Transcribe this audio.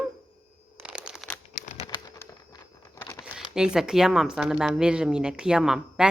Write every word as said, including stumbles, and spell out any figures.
Neyse kıyamam sana, ben veririm yine, kıyamam. Ben